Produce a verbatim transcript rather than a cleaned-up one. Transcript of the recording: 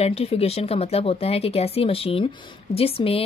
Centrifugation का मतलब होता है कि एक ऐसी मशीन जिसमें।